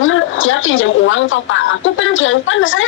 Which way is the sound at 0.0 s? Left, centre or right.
Left.